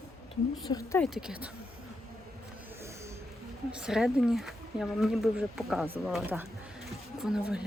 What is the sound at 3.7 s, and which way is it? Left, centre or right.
Speech, centre.